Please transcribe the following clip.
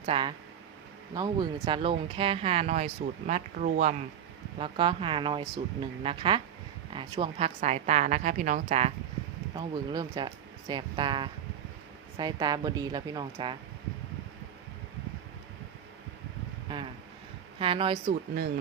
จ๋า น้องวึงจะลงแค่ฮานอยสูตรมัดรวม แล้วก็ฮานอยสูตรหนึ่งนะคะ ช่วงพักสายตานะคะ พี่น้องจ๋า น้องวึงเริ่มจะแสบตา สายตาบดีแล้วพี่น้องจ๋า ฮานอยสูตรหนึ่ง